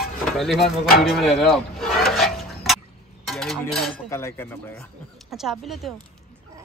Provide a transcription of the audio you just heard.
पहली बार मेरे को वीडियो में ले रहे हो आप। ये वीडियो को पक्का लाइक करना पड़ेगा। अच्छा, आप भी लेते हो?